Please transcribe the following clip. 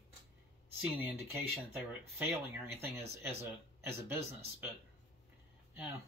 see any indication that they were failing or anything as a business, but yeah.